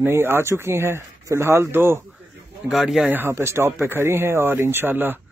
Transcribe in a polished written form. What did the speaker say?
नहीं आ चुकी हैं। फ़िलहाल दो गाड़ियां यहाँ पे स्टॉप पे खड़ी हैं और इंशाल्लाह।